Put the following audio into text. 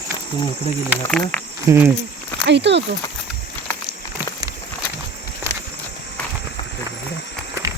तुम्ही इकडे गेलेलात ना? हम्म. इथंच होतो.